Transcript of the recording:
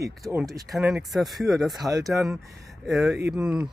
Und ich kann ja nichts dafür, dass Haltern eben